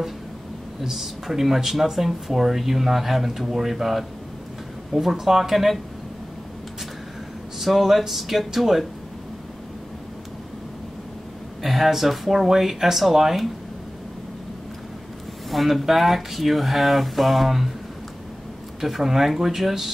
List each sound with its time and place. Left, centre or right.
0.8 s speech: centre
5.1 s speech: centre
7.6 s speech: centre
11.6 s speech: centre
15.5 s speech: centre
18.8 s speech: centre